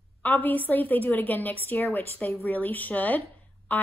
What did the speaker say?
Obviously, if they do it again next year, which they really should, I